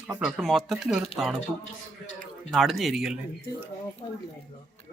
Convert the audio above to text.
പക്ഷെ മൊത്തത്തിലൊരു തണുപ്പ്, നടുഞ്ഞിരിക്കല്ലേ.